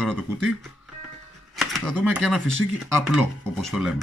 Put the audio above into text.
Τώρα το κουτί. Θα δούμε και ένα φυσίγγι απλό, όπως το λέμε.